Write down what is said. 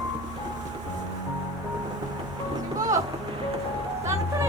Chimbu, തണുക്കണില്ലേ?